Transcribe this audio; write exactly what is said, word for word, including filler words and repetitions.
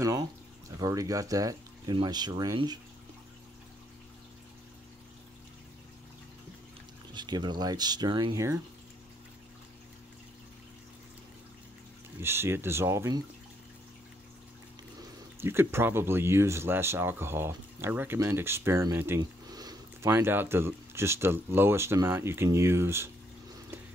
Ethanol. I've already got that in my syringe. Just give it a light stirring here. You see it dissolving. You could probably use less alcohol. I recommend experimenting. Find out the just the lowest amount you can use.